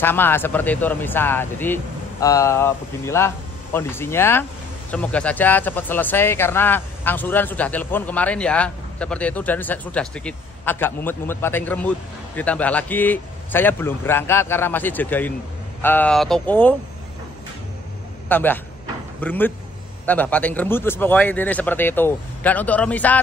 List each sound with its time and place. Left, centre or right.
0.0 s speech: centre
18.3 s speech: centre